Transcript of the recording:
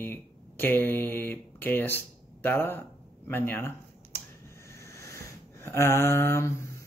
Que estará mañana.